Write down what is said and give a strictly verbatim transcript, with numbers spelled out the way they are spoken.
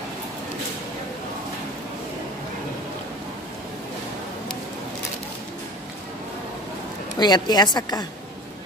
Uy, ate, asa ka?